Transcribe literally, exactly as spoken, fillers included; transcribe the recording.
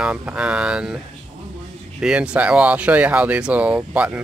Jump on the inside. Well, I'll show you how these little buttons.